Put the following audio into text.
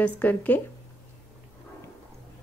Press करके।